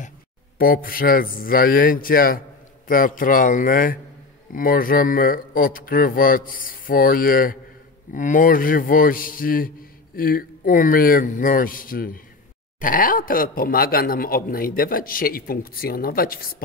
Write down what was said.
Poprzez zajęcia teatralne możemy odkrywać swoje możliwości i umiejętności. Teatr pomaga nam odnajdywać się i funkcjonować w